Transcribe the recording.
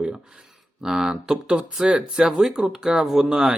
Тобто ця викрутка, вона.